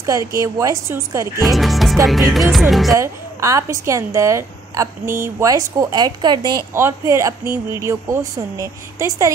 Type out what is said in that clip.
करके, voice choose करके, इसका प्रीव्यू सुनकर आप इसके अंदर अपनी वॉइस को ऐड कर दें और फिर अपनी वीडियो को सुन लें। तो इस तरीके।